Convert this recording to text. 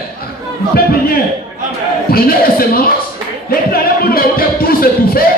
Pépinière. Prenez les semences, mettez tous étouffés.